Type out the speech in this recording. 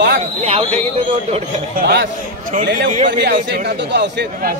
એટલે આઉટ થઈ ગયું તો દોડ દોડ. બસ લે લે, ઉપરથી આવશે એકાદો તો આવશે.